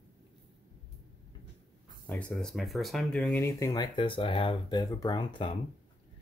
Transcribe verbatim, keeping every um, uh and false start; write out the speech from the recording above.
Like I said, this is my first time doing anything like this. I have a bit of a brown thumb.